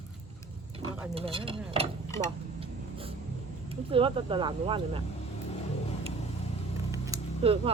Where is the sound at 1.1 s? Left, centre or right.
Centre.